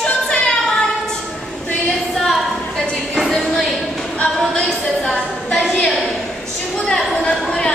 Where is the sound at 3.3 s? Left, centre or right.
Centre.